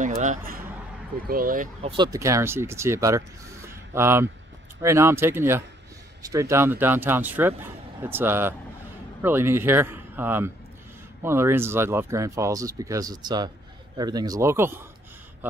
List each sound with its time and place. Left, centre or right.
0.0 s speech: right; by 14.9 s centre